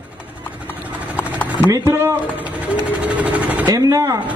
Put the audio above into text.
મિત્રો, એમના